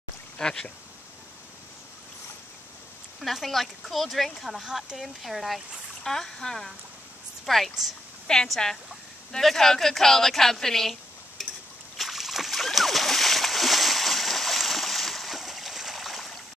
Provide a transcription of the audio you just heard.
Action. Nothing like a cool drink on a hot day in paradise. Uh-huh. Sprite. Fanta. The Coca-Cola Company.